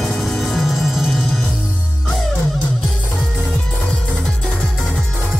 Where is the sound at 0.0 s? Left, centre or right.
Centre.